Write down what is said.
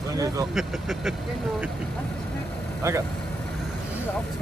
So. Genau. Danke.